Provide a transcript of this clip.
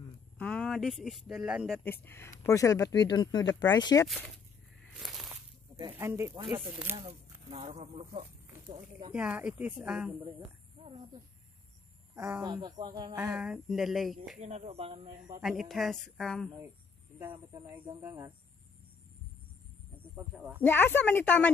Ah, this is the land that is for sale, but we don't know the price yet. And it is, yeah, it is in the lake, and it has Nya asa man ni taman?